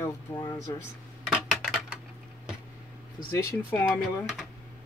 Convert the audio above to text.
Bronzers. Physician Formula.